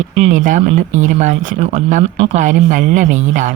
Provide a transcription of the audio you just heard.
ഇടാമെന്ന് തീരുമാനിച്ചത്. ഒന്നാമത്തെ കാര്യം നല്ല വെയിലാണ്.